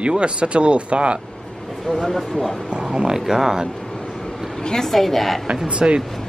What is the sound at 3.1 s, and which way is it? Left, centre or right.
Speech, centre.